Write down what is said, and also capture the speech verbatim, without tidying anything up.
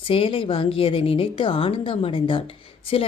சேலை வாங்கியதை நினைத்து ஆனந்தம் அடைந்தாள். சில.